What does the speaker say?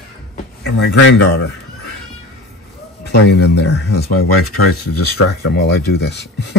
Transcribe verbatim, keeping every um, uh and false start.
And my granddaughter playing in there as my wife tries to distract them while I do this.